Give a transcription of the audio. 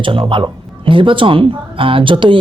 জন্য ভালো। নির্বাচন যতই